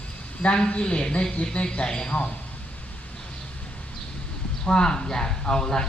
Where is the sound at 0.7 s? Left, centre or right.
Left.